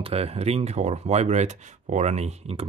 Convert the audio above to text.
Ring or vibrate for any